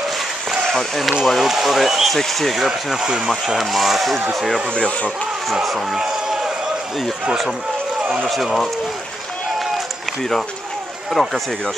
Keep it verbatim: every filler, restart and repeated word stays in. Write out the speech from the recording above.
Har en oavgjord och sex segrar på sina sju matcher hemma, alltså obesegrad på Bredstock den här säsongen. I F K som å andra sidan har fyra raka segrar.